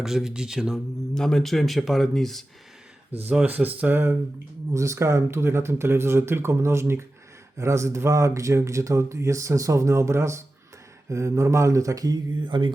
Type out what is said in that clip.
Także widzicie, no, namęczyłem się parę dni z OSSC. Uzyskałem tutaj na tym telewizorze tylko mnożnik razy 2, gdzie to jest sensowny obraz, normalny taki.